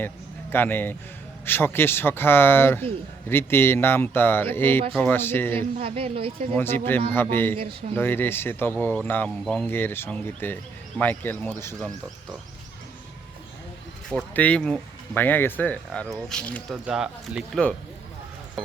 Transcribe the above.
কানে, শখে সখার রীতি নাম তার, এই প্রবাসে মজি প্রেম ভাবে লইরে সে তব নাম বঙ্গের সঙ্গীতে। মাইকেল মধুসূদন দত্ত। পড়তেই ভাঙা গেছে, আর উনি তো যা লিখলো।